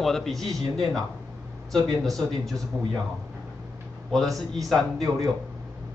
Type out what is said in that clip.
我的笔记型电脑这边的设定就是不一样哦，我的是1366。